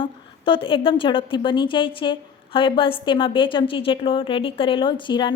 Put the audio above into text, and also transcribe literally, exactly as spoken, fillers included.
તો એકદમ ઝડપથી બની જાય છે. હવે બસ તેમાં બે ચમચી જેટલો રેડી કરેલો જીરાનો.